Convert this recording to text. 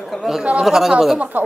Dumarka naga badan. Dumarka.